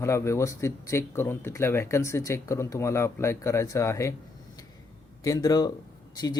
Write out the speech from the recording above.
व्यवस्थित चेक करून, तिथल्या व्हॅकन्सी चेक करून तुम्हाला अप्लाय करायचं आहे. केंद्रची जी.